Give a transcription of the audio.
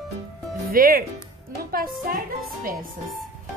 Ver no passar das peças.